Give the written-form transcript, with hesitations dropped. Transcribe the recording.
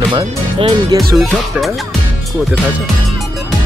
Hanuman. And guess who's up there? को हो त्यो थाहा छ?